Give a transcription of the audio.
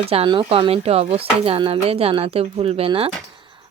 জানো কমেন্টে অবশ্যই জানাবে, জানাতে ভুলবে না।